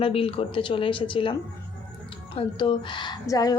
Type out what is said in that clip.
বিল করতে চলে এসেছিলাম। তো যাই হোক।